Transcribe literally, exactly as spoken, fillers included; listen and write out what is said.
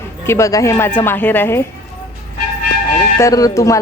की बघा, हे माझं माहेर आहे. तर तुम्हाला.